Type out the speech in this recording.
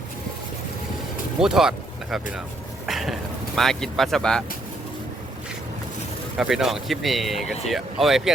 หมูทอดนะครับพี่น้อง มากินปลาสบะ ครับพี่น้องคลิปนี้ก็สิเอาไว้เพียง